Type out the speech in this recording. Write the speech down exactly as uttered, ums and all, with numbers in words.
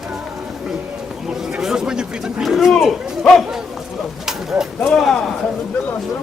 Що ж мені? Хоп! Давай!